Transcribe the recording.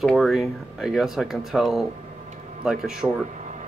Story, I guess I can tell like a short.